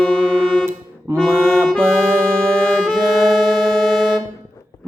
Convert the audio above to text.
మ ప ద.